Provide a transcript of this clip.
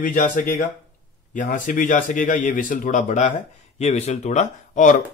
भी जा सकेगा, यहां से भी जा सकेगा। ये वेसल थोड़ा बड़ा है, ये वेसल थोड़ा और।